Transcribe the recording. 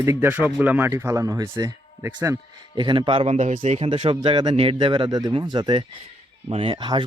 এদিক দিয়ে সবগুলা মাটি ফালানো হয়েছে, দেখছেন? এখানে পার বাঁধা হয়েছে। এখান থেকে সব জায়গাতে নেট দিয়ে বেড়াতে দেবো, যাতে মানে হাঁস।